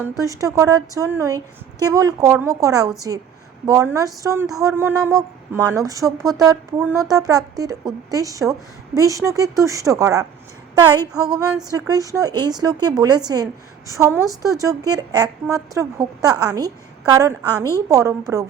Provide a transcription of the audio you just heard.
সন্তুষ্ট করার জন্যই কেবল কর্ম করা উচিত। বর্ণাশ্রম ধর্ম নামক মানব সভ্যতার পূর্ণতা প্রাপ্তির উদ্দেশ্য বিষ্ণুকে তুষ্ট করা। তাই ভগবান শ্রীকৃষ্ণ এই শ্লোকে বলেছেন, সমস্ত যজ্ঞের একমাত্র ভোক্তা আমি, কারণ আমিই পরম প্রভু।